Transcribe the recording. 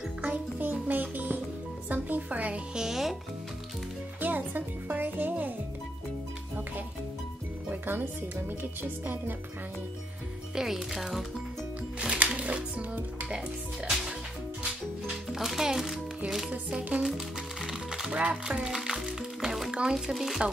I think maybe something for her head. Yeah, something for her head. Okay, we're gonna see. Let me get you standing up, Ryan. There you go. Let's move that stuff. Okay, here's the second wrapper that we're going to be